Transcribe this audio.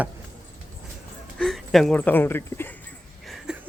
ಹೆಂಗೆ ಕೊಡ್ತಾವ ನೋಡ್ರಿ.